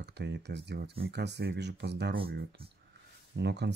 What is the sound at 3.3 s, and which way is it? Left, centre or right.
Speech, right.